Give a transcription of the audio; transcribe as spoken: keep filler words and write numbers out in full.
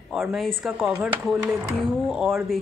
और मैं इसका कवर खोल लेती हूँ और देख।